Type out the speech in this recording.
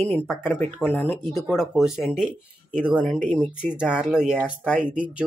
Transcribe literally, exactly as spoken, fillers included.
నేను పక్కన పెట్టుకున్నాను. ఇది కూడా కోసండి. ఇదిగోనండి, ఈ మిక్సీ జార్లో వేస్తా. ఇది.